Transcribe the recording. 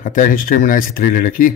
Até a gente terminar esse trailer aqui.